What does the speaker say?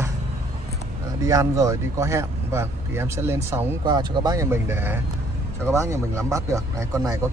Đi ăn rồi, đi có hẹn. Vâng, thì em sẽ lên sóng qua cho các bác nhà mình để cho các bác nhà mình nắm bắt được. Đây, con này có.